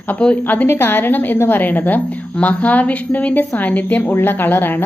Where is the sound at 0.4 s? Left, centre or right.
Left.